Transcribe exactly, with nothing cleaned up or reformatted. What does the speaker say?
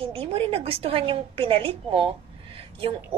Hindi mo rin nagustuhan yung pinalit mo, yung